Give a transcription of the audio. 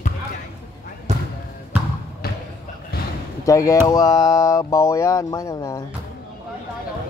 Chai gel bôi á anh mới đâu nè.